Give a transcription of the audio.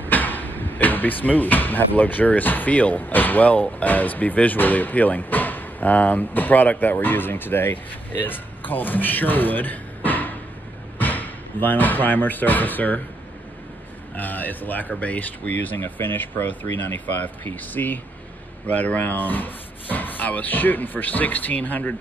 It will be smooth and have a luxurious feel as well as be visually appealing. The product that we're using today is called Sherwood Vinyl Primer Surfacer. It's lacquer based. We're using a Finish Pro 395 PC. Right around, I was shooting for 1600